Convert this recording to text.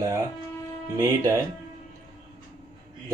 Made.